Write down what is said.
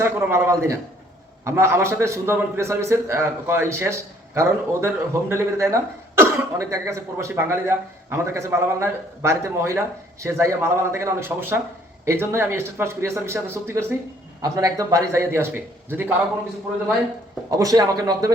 কোনো মালামাল দিই না। আমার সাথে সুন্দরবন কুরিয়ার সার্ভিসের শেষ, কারণ ওদের হোম ডেলিভারি দেয় না। অনেক দেখা গেছে প্রবাসী বাঙালিরা আমাদের কাছে মালামাল নেয়, বাড়িতে মহিলা সে যাইয়া মালামাল আনতে গেলে অনেক সমস্যা। এই জন্যই আমি stayed fast courier সার্ভিসের সাথে চুক্তি করছি, আপনার একদম বাড়ি যাইয়া দিয়ে আসবে। যদি কারো কোনো কিছু প্রয়োজন হয় অবশ্যই আমাকে নক দেবে।